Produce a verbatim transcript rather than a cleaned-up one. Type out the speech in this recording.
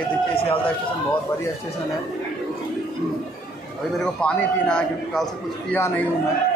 देखिए सियालदह स्टेशन बहुत बढ़िया स्टेशन है। अभी मेरे को पानी पीना है क्योंकि कल से कुछ पिया नहीं हूँ मैं।